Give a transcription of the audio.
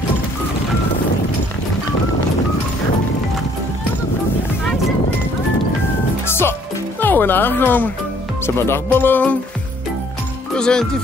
Zo, nou en aangekomen. Zeg maar dag bollen. We zijn.